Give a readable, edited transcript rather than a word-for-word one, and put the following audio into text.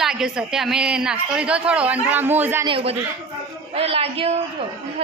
લાગ્યો છે તે અમે નાસ્તો લીધો થોડો અને થોડા મોજા ને એવું બધું. એ લાગ્યો જો.